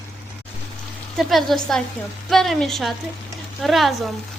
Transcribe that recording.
Тепер достатньо перемішати разом.